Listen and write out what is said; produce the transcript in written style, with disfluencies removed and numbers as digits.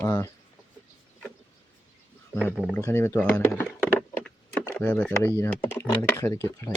R นะครับผมรถคันนี้เป็นตัว R นะครับ และแบตเตอรี่นะครับไม่ได้ค่อยได้เก็บเท่าไหร่